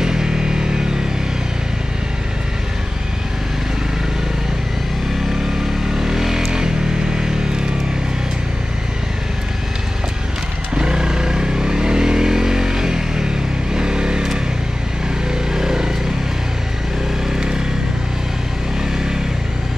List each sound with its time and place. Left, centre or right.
0.0 s music: centre
5.9 s a sound: centre
10.7 s vehicle: right
15.5 s vehicle: centre